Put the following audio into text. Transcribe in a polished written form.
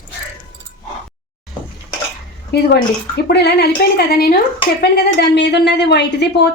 ఇదిగోండి, ఇప్పుడు ఇలా నలిపాను కదా, నేను చెప్పాను కదా దాని మీద ఉన్నది వైట్ది.